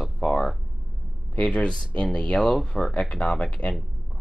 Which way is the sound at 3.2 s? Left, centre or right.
Left.